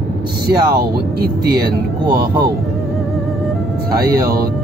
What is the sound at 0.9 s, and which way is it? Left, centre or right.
Speech, right.